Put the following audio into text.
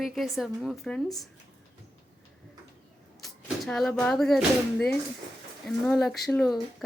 పీకేసాము friends. చాలా బాధగా అయితే ఉంది. ఎన్నో లక్షలు.